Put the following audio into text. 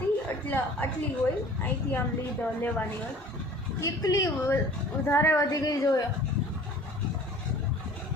એટલે આટલી હોય, અહીંથી આમ લીધો લેવાની હોય. કેટલી વધારે વધી ગઈ જોઈએ.